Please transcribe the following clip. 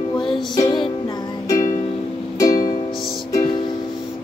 Was it nice?